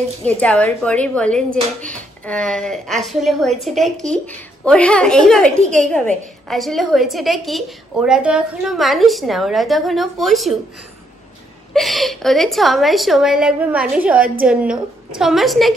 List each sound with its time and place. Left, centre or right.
0.2 s a woman's voice: centre
5.6 s a woman's voice: right
5.9 s a woman's voice: centre
11.7 s a woman's voice: centre